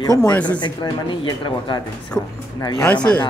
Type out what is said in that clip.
¿Cómo es ese? Extra de maní y extra aguacate. O sea, una vida. Ah, ese.